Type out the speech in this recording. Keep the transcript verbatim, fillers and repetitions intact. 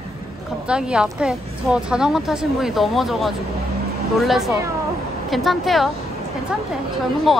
갑자기 앞에 저 자전거 타신 분이 넘어져가지고 놀래서. 괜찮대요. 괜찮대. 젊은 거.